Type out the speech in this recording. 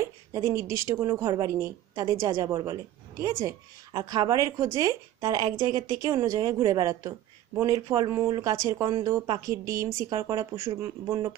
যাদের নির্দিষ্ট কোনো ঘরবাড়ি নেই, তাদের যাযাবর বলে, ঠিক আছে? আর খাবারের খোঁজে তারা এক জায়গা থেকে অন্য জায়গায় ঘুরে বেড়াতো। বনের ফলমূল, গাছের কন্দ, পাখির ডিম, শিকার করা পশুর বন্য।